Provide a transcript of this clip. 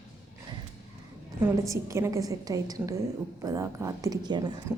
നമ്മുടെ ചിക്കനൊക്കെ സെറ്റായിട്ടുണ്ട്. ഉപ്പതാ കാത്തിരിക്കുകയാണ്.